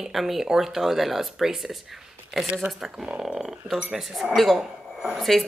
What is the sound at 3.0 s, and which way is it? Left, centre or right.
Speech, right.